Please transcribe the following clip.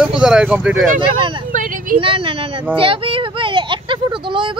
পূজার আগে কমপ্লিট হয়ে যাবে। না না না না না, যেভাবে একটা ফটো তো লইব।